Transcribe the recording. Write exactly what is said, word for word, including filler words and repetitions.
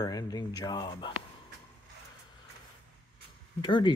Ending job. Dirty.